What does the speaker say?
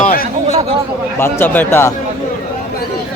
বাচ্চা বেটা।